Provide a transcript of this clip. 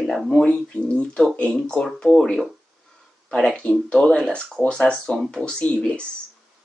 El amor infinito e incorpóreo, para quien todas las cosas son posibles.